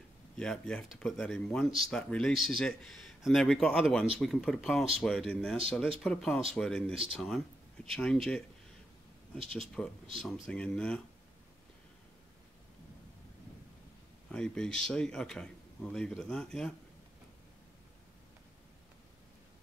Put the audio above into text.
Yep, you have to put that in once. That releases it. And then we've got other ones. We can put a password in there. So let's put a password in this time. We change it. Let's just put something in there. ABC. Okay, we'll leave it at that, yeah.